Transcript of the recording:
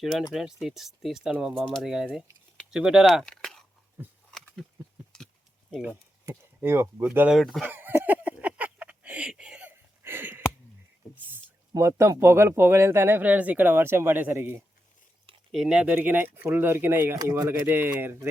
చూడండి ఫ్రెండ్స్, తీస్తాను మా బామ్మది అయితే. చూపెట్టారా? ఇగో. ఇగో గుద్దల పెట్టుకో. మొత్తం పొగలు పొగలు వెళ్తానే ఫ్రెండ్స్ ఇక్కడ వర్షం పడేసరికి. ఎన్నో దొరికినాయి, ఫుల్ దొరికినాయి. ఇక ఇవాళకైతే.